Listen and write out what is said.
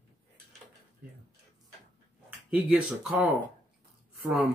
Yeah. He gets a call from